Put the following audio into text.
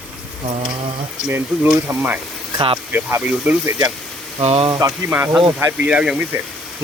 อ๋อ เมนเพิ่งรื้อทำใหม่ ครับ เดี๋ยวพาไปดูไม่รู้เสร็จยัง อ๋อ ตอนที่มาครั้งสุดท้ายปีแล้วยังไม่เสร็จ